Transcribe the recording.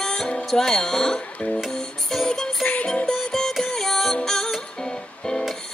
좋아요. 살금살금 다가가요.